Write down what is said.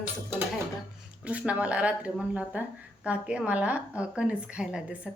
पण आहे का. कृष्णा मला रात्री म्हणला होता, काके मला कणीस खायला दे.